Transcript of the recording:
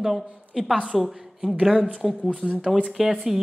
E passou em grandes concursos. Então esquece.